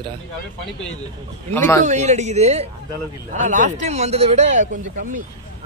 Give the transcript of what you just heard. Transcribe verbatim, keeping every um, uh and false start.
இன்னைக்கும் வெயில் அடிக்குது. ஆனா லாஸ்ட் டைம் வந்ததை விட கொஞ்சம் கம்மி.